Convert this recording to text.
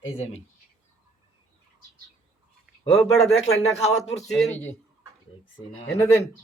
এই যে আমি। ও বেড়া, দেখলেন না খাওয়াত পড়ছি। এই যে। দেখছি না। এনে দিন।